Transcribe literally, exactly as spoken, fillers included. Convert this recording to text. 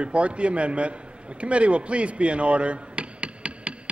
Report the amendment. The committee will please be in order.